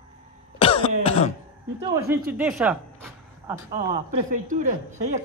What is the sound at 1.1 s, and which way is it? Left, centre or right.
Speech, centre.